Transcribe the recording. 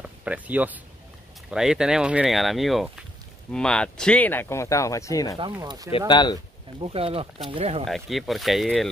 Precioso. Por ahí tenemos, miren, al amigo Machina. ¿Cómo estamos, Machina? Estamos, ¿qué tal? En busca de los cangrejos. Aquí, porque ahí el